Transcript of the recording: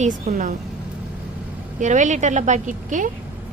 తీసుకున్నాము. 20 లీటర్ల బకెట్కి.